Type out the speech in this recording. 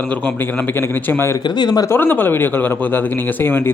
இருந்திருக்கும் அப்படிங்கிற நம்பிக்கை எனக்கு நிச்சயமாக இருக்கிறது. இது மாதிரி தொடர்ந்து பல வீடியோக்கள் வரப்போகுது. அதுக்கு நீங்கள் செய்ய வேண்டியது.